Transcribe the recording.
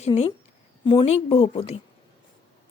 নিই মনিক বহুপদী।